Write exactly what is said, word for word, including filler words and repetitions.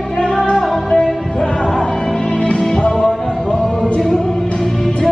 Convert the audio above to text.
Down and cry. I wanna hold you.